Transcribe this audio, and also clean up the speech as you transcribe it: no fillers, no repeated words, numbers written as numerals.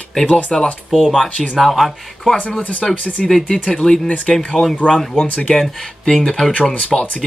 They've lost their last 4 matches now, and quite similar to Stoke City, they did take the lead in this game. Karlan Grant once again being the poacher on the spot to